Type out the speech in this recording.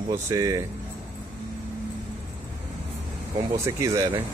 Como você quiser, né?